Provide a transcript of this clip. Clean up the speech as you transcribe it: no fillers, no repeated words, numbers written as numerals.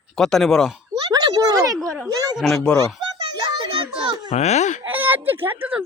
কত্তানি বড়? অনেক বড়, অনেক বড়। অনেক বড়। হ্যাঁ। এই।